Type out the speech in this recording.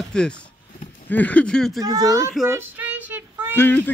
This. Do you think it's Erica? Frustration free. Do you think